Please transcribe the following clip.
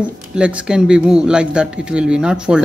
Legs can be moved like that, it will be not foldable.